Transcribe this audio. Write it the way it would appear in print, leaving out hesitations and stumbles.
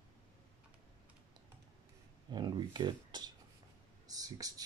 And we get 60.